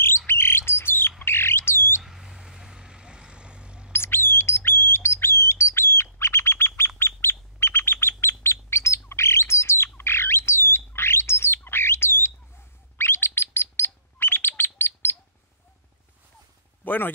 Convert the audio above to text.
Bueno,